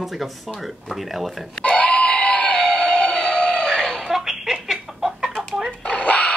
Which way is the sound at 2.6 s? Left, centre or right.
Centre.